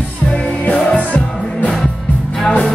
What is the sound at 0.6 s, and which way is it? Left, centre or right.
Music, left.